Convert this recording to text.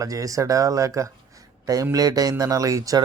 చేశాడా లేక time late అయిందని అలా ఇచ్చాడు.